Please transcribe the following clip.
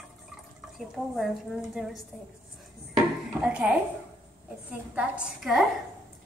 People learn from their mistakes. Okay, I think that's good.